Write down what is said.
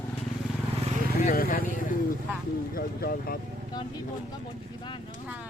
ที่ไหนครับที่ชอนครับ ตอนที่บนก็บนอยู่ที่บ้านเนาะ ค่ะ